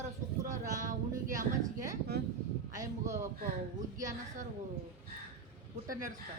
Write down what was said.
ಶುಕ್ರವಾರ ಉಣಿಗೆ ಅಮಾಸಿಗೆ ಆಯಮ್ಗ ಉಗ್ಗಿ ಅನ್ನ ಸರ್ ಊಟ ನಡೆಸ್ತಾರೆ.